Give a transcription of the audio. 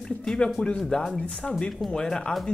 Tive a curiosidade de saber como era a